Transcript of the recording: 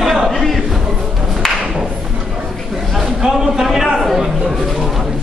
Lass ihn kommen und fang ihn ab.